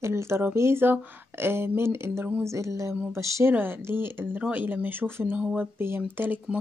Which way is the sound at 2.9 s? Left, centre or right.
Right.